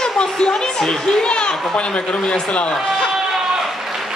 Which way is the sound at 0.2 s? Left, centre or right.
Centre.